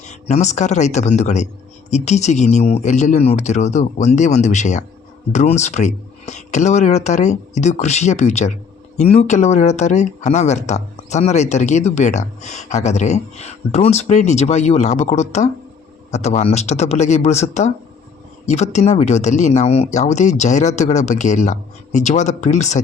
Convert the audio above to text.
ನಮಸ್ಕಾರ ರೈತ ಬಂಧುಗಳೇ, ಇತ್ತೀಚೆಗೆ ನೀವು ಎಲ್ಲೆಲ್ಲೂ ನೋಡ್ತಿರೋದು ಒಂದೇ ಒಂದು ವಿಷಯ, ಡ್ರೋನ್ ಸ್ಪ್ರೇ. ಕೆಲವರು ಹೇಳ್ತಾರೆ ಇದು ಕೃಷಿಯ ಫ್ಯೂಚರ್, ಇನ್ನೂ ಕೆಲವರು ಹೇಳ್ತಾರೆ ಹಣ ವ್ಯರ್ಥ, ಸಣ್ಣ ರೈತರಿಗೆ ಇದು ಬೇಡ. ಹಾಗಾದರೆ ಡ್ರೋನ್ ಸ್ಪ್ರೇ ನಿಜವಾಗಿಯೂ ಲಾಭ ಕೊಡುತ್ತಾ ಅಥವಾ ನಷ್ಟದ ಬಲೆಗೆ ಬೀಳಿಸುತ್ತಾ? ಇವತ್ತಿನ ವಿಡಿಯೋದಲ್ಲಿ ನಾವು ಯಾವುದೇ ಜಾಹೀರಾತುಗಳ ಬಗ್ಗೆ ಇಲ್ಲ, ನಿಜವಾದ ಫೀಲ್ಡ್.